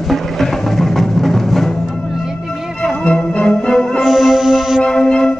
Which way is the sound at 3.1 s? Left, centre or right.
Left.